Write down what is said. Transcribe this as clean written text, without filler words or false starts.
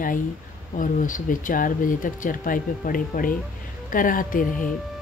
आई और वो सुबह 4 बजे तक चारपाई पे पड़े पड़े कराहते रहे।